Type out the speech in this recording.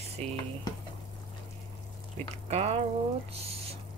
See, with carrots.